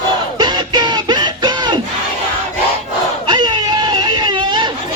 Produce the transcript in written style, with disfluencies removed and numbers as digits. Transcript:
ಬೇಕೇ ಬೇಕು. ಅಯ್ಯಯ್ಯೋ ಅಯ್ಯಯ್ಯೋ.